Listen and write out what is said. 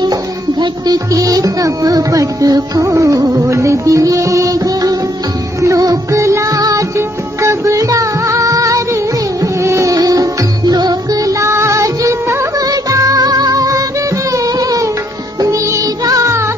घट के सब पट खोल दिए हैं, लोक लाज सब डार रे, लोक लाज सब डार रे, मेरा।